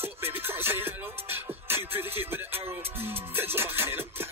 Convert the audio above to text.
Baby, can't say hello. Cupid hit with an arrow. Feds on my hand, I'm.